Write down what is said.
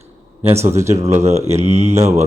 ഞാൻ ശ്രദ്ധിച്ചിട്ടുള്ളത് എല്ലാ